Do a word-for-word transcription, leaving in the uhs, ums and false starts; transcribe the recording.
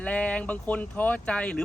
แรงบางคนท้อใจหรือ